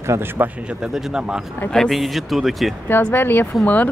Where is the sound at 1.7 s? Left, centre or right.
Centre.